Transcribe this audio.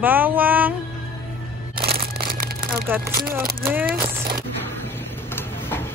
Bawang. I got two of this.